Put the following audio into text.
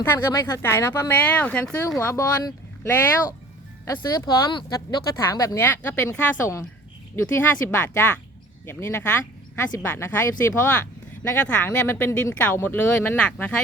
ท่านก็ไม่เข้าใจนะป้าแมว ฉันซื้อหัวบอลแล้วซื้อพร้อมกับยกกระถางแบบเนี้ยก็เป็นค่าส่งอยู่ที่ 50 บาทจ้าแบบนี้นะคะ 50 บาทนะคะ FC เพราะว่าในกระถางเนี่ยมันเป็นดินเก่าหมดเลยมันหนักนะคะ